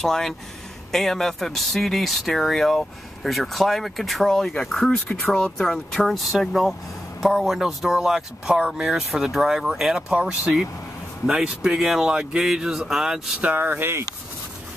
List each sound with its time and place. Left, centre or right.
0.0 s speech: centre
10.0 s speech: centre
11.2 s speech: centre
13.4 s speech: right